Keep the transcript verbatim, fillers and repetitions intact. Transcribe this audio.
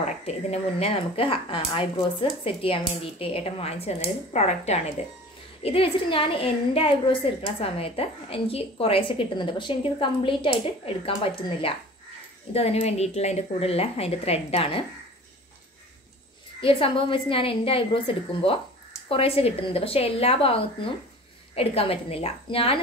Product ഇതിന് മുന്നേ നമുക്ക് ഐബ്രോസ് സെറ്റ് ചെയ്യാൻ വേണ്ടിയിട്ട് ഏട്ടൻ വാങ്ങിച്ചു തന്നൊരു പ്രോഡക്റ്റാണിത്. ഇത് വെച്ചിട്ട് ഞാൻ എന്റെ ഐബ്രോസ് എടുക്കുന്ന സമയത്ത് എനിക്ക് കുറേശ്ശെ കിട്ടുന്നുണ്ട്, പക്ഷേ എനിക്കിത് കംപ്ലീറ്റ് ആയിട്ട് എടുക്കാൻ പറ്റുന്നില്ല. ഇതതിന് വേണ്ടിയിട്ടുള്ള അതിന്റെ കൂടെയുള്ള അതിന്റെ ത്രെഡാണ്. ഈ ഒരു സംഭവം വെച്ച് ഞാൻ എന്റെ ഐബ്രോസ് എടുക്കുമ്പോൾ കുറേശ്ശെ കിട്ടുന്നുണ്ട്, പക്ഷേ എല്ലാ ഭാഗത്തുനിന്നും എടുക്കാൻ പറ്റുന്നില്ല. ഞാൻ.